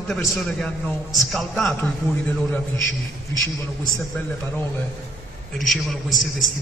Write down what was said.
Tante persone che hanno scaldato i cuori dei loro amici ricevono queste belle parole e ricevono queste testimonianze.